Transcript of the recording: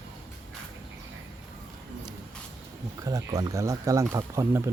บุคลากรกำลังพักผ่อนนะ